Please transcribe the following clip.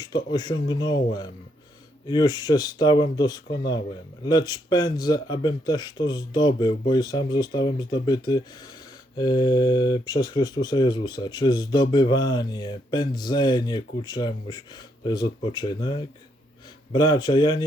To osiągnąłem i już się stałem doskonałym, lecz pędzę, abym też to zdobył, bo i sam zostałem zdobyty przez Chrystusa Jezusa. Czy zdobywanie, pędzenie ku czemuś to jest odpoczynek? Bracia, ja nie